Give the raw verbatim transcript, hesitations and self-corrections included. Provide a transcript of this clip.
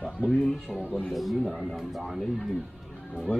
المستقيم صراط الذين أنعمت عليهم.